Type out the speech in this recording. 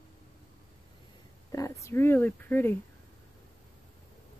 That's really pretty.